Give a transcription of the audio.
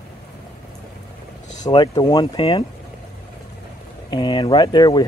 Select the one pin, and right there we